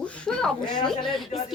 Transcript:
অবশ্যই অবশ্যই।